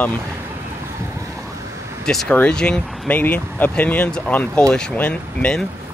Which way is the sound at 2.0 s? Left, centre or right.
Centre.